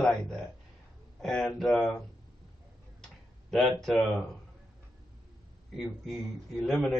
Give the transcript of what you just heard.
Like that. And that eliminates.